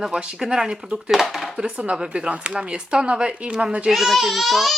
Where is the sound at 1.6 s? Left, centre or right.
Centre.